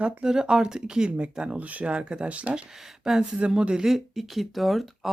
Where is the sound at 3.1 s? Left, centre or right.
Centre.